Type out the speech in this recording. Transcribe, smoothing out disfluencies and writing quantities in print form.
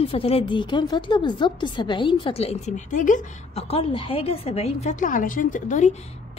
الفتلات دي كام فتله بالظبط؟ 70 فتله. انت محتاجه أقل حاجة 70 فتله علشان تقدري.